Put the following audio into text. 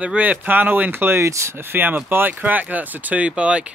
The rear panel includes a Fiamma bike rack, that's a 2 bike,